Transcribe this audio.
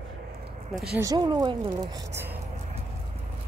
Er is een Zulu in de lucht.